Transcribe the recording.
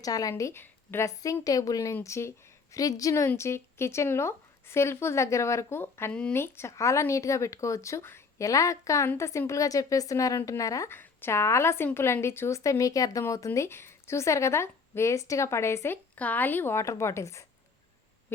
చాలండి, dressing table నుంచి fridge నుంచి కిచెన్లో సెల్ఫుల దగ్గర వరకు అన్నీ చాలా నీట్గా పెట్టుకోవచ్చు. ఎలా అక్క అంత సింపుల్గా చెప్పేస్తున్నారంటున్నారా? చాలా సింపుల్ అండి, చూస్తే మీకే అర్థమవుతుంది. చూసారు కదా, వేస్ట్గా పడేసే ఖాళీ వాటర్ బాటిల్స్.